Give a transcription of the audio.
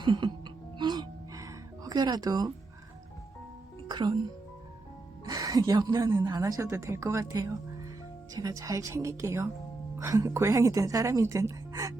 혹여라도 그런 염려는 안 하셔도 될 것 같아요. 제가 잘 챙길게요. 고양이든 사람이든.